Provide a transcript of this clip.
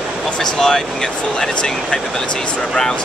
Office Live, you can get full editing capabilities through a browser.